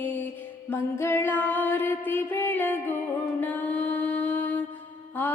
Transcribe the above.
ಮಂಗಳಾರತಿ ಬೆಳಗೋಣ.